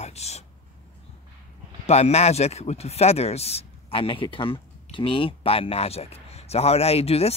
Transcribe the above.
By magic, with the feathers, I make it come to me by magic. So how did I do this?